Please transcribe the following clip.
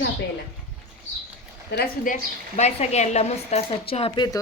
चहा प्यायला. तर असू द्या, बाय सगळ्यांना. मस्त असा चहा पितो.